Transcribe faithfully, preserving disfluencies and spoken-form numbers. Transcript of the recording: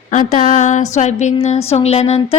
आता सोयाबीन सोंगल्यानंतर.